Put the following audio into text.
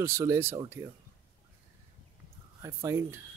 Solace out here. I find.